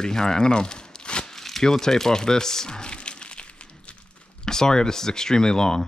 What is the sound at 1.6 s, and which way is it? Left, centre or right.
Speech, centre.